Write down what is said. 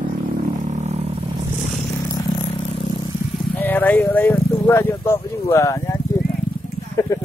Rayeuk-rayeuk tu lah jok top ju lah, nyan cit.